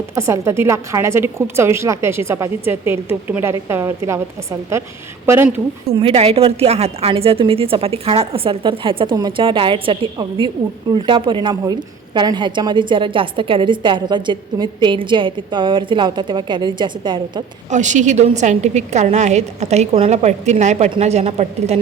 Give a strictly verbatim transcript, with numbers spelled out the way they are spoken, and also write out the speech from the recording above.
असाल तर ती ला खाण्यासाठी खूप चविष्ट लागते अशी चपाती, जर तेल तूप तुम्ही डायरेक्ट तव्यावरती लावत असाल तर. परंतु तुम्ही डाएटवरती आहात आणि जर तुम्ही ती चपाती खाणार असाल तर ह्याचा तुमच्या डाएटसाठी अगदी उ उलटा परिणाम होईल, कारण ह्याच्यामध्ये जरा जास्त कॅलरीज तयार होतात. जे तुम्ही तेल जे आहे ते तव्यावरती लावता तेव्हा कॅलरीज जास्त तयार होतात. अशी ही दोन सायंटिफिक कारणं आहेत. आता ही कोणाला पटतील, नाही पटणार, ज्यांना पटतील त्यांनी.